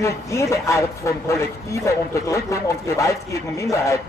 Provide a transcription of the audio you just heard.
Jede Art von kollektiver Unterdrückung und Gewalt gegen Minderheiten.